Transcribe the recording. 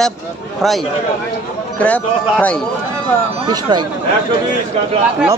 Crab fry, fish fry.